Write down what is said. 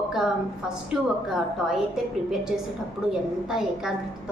First ఒక toy అయితే prepare చేసేటప్పుడు ఎంత ఏకాగ్రతతో.